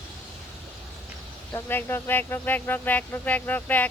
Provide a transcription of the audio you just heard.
ดอกแดกดอกแดกดอกแดกดอกแดกดอกแดกดอกแดก